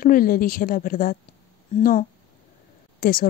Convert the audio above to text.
Y le dije la verdad. No. Te.